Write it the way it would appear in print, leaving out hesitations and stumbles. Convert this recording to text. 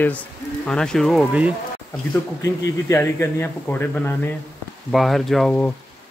आना शुरू हो गई है। अभी तो कुकिंग की भी तैयारी करनी है, पकौड़े बनाने हैं। बाहर जाओ।